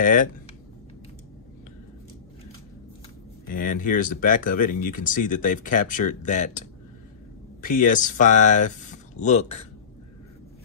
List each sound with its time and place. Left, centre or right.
0.0 s speech: left
3.4 s speech: left
7.6 s speech: left